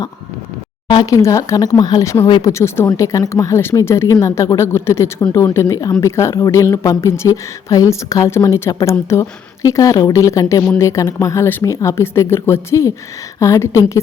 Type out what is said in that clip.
షాకింగ్గా కనక మహాలక్ష్మి వైపు చూస్తూ ఉంటే కనక మహాలక్ష్మి జరిగిందంతా కూడా గుర్తు తెచ్చుకుంటూ ఉంటుంది. అంబిక రౌడీలను పంపించి ఫైల్స్ కాల్చమని చెప్పడంతో ఇక రౌడీల కంటే ముందే కనక మహాలక్ష్మి ఆఫీస్ దగ్గరకు వచ్చి ఆడిటింగ్కి.